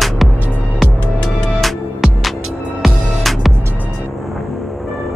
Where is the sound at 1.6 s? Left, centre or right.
Centre.